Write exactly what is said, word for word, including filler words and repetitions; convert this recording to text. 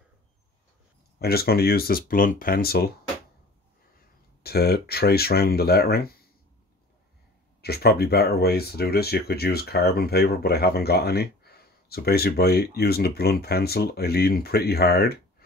I'm just going to use this blunt pencil to trace round the lettering. There's probably better ways to do this. You could use carbon paper, but I haven't got any. So basically by using the blunt pencil, I lean pretty hard.